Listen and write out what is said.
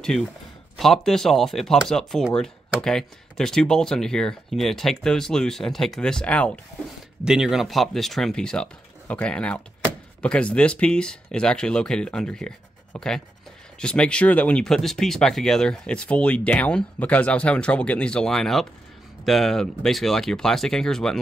To pop this off. It pops up forward, okay? There's two bolts under here. You need to take those loose and take this out. Then you're going to pop this trim piece up, okay, and out. Because this piece is actually located under here, okay? Just make sure that when you put this piece back together, it's fully down, because I was having trouble getting these to line up. The basically like your plastic anchors wasn't